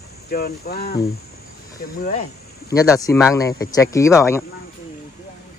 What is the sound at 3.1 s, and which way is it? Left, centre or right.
Speech, centre.